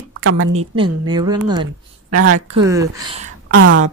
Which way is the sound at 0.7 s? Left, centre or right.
Centre.